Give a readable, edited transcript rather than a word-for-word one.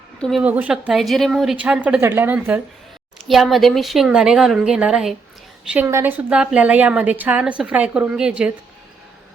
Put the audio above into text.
तुम्ही बघू शकताय, जिरे मोहरी छान तडतडल्यानंतर यामध्ये मी शेंगदाणे घालून घेणार आहे. शेंगदाणेसुद्धा आपल्याला यामध्ये छान असं फ्राय करून घ्यायचेत.